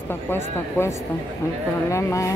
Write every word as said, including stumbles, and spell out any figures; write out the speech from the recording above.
Cuesta, cuesta. El problema es